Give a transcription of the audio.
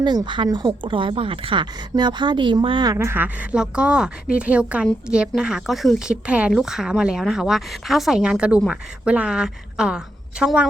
1,600 บาทค่ะ เนื้อผ้าดีมากนะคะ แล้วก็detail การเย็บนะคะ ก็คือคิดแทนลูกค้ามาแล้วนะคะ ว่าถ้าใส่งานกระดุมอะเวลา ช่องว่าง